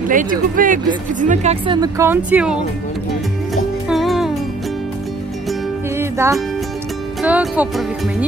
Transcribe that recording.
Гледайте го бе, господина как се е наконтил. И да, та какво правихме?